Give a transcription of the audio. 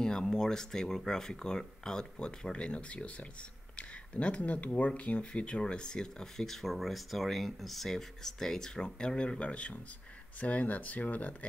In a more stable graphical output for Linux users. The networking feature received a fix for restoring saved states from earlier versions, 7.0.8.